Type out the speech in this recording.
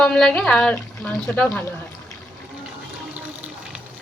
কম লাগে আর মাংসটাও ভালো হয়।